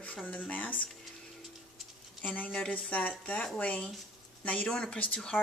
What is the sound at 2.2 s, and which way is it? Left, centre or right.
Speech, left.